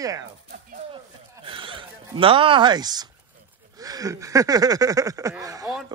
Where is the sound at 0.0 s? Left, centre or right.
Centre.